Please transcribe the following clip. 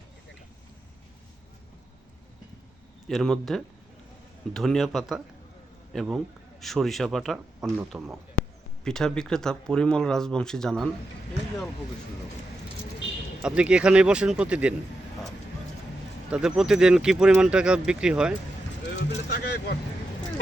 এর মধ্যে ধনিয়া পাতা এবং সরিষা বাটা অন্যতম। পিঠা বিক্রেতা পরিমল রাজবংশী জানান, এই যে অল্প কিছু লোক। আপনি কি এখানেই বসেন প্রতিদিন? তাতে প্রতিদিন কি পরিমাণ টাকা বিক্রি হয়?